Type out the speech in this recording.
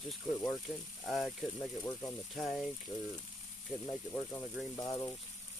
Just quit working. I couldn't make it work on the tank or couldn't make it work on the green bottles.